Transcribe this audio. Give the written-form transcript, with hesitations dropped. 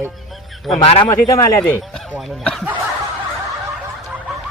તો મારામાંથી તમે આલ્યા તે. પાણી ના.